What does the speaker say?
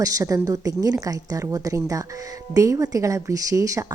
ವರ್ಷದಂದು ತೆಂಗಿನಕಾಯಿ ತರುವುದರಿಂದ ದೇವತೆಗಳ ವಿಶೇಷ.